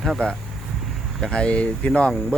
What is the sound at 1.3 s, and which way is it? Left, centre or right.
Speech, left.